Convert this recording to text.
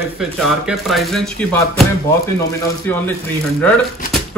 पे 4 के। Price range की बात करें बहुत ही नॉमिनल सी, ओनली 300।